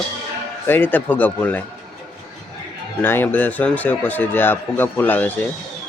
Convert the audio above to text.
કઈ રીતે ફુગા ફૂલાય. અને અહીંયા બધા સ્વયંસેવકો છે જે આ ફુગા ફૂલાવે છે.